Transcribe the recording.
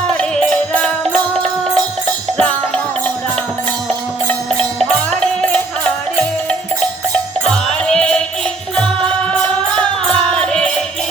Hare Ram Ram Ram Hare Hare. Hare Krishna Hare.